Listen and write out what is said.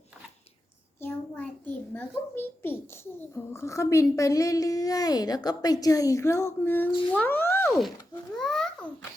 เดี๋ยววันติดมันก็มีปีกขี้ โอ้เขาก็บินไปเรื่อยๆ แล้วก็ไปเจออีกโลกหนึ่งว้าว ว้าว